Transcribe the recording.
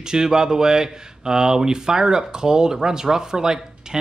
Too, by the way. When you fire it up cold, it runs rough for like 10